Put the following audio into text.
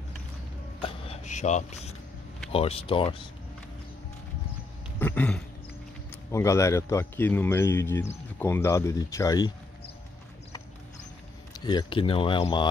Shops or stores. Bom, galera, eu tô aqui no meio do condado de Chiayi. E aqui não é uma